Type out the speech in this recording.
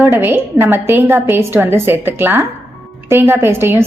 அதோடவே நம்ம தேங்காய் பேஸ்ட் வந்து சேர்த்துக்கலாம். தேங்காய் பேஸ்ட்டையும்